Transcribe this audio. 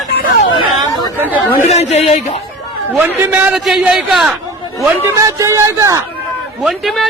ఒంటి మీద చెయ్యక, ఒంటి మీద చెయ్యక, ఒంటి మీద చెయ్యక, ఒంటి మీద.